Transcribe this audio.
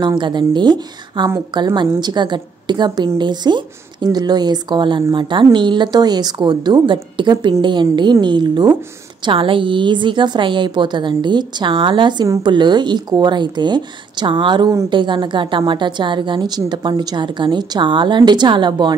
కదండి, ఆ ముక్కలు మంచిగా గట్టిగా పిండేసి ఇందులో వేసుకోవాలన్నమాట. నీళ్ళతో వేసుకోవద్దు, గట్టిగా పిండేయండి నీళ్ళు. చాలా ఈజీగా ఫ్రై అయిపోతుందండి. చాలా సింపుల్ ఈ కూర అయితే. చారు ఉంటే కనుక టమాటా చారు కానీ చింతపండు చారు కానీ చాలా అంటే చాలా బాగుంటుంది.